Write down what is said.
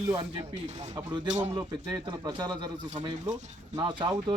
అని చెప్పి అప్పుడు ఉద్యమంలో పెద్ద ఎత్తున ప్రచారం జరుగుతున్న సమయంలో నా చావుతో.